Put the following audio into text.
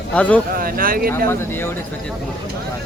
अजून? एवढेच होते.